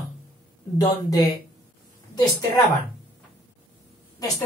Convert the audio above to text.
Donde desterraban.